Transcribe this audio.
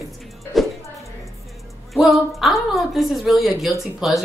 Well, I don't know if this is really a guilty pleasure.